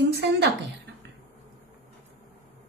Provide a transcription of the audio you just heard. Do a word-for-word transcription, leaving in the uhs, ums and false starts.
എന്തൊക്കെയാണ്?